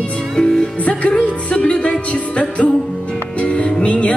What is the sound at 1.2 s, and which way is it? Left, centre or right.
Music, left.